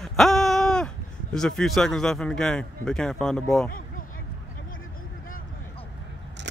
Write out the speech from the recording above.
Ah! There's a few seconds left in the game. They can't find the ball.